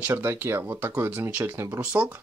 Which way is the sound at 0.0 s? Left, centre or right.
Right.